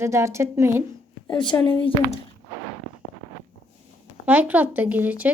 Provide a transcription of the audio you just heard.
Dert etmeyin. Efsanevi geldi. Minecraft'ta gelecek.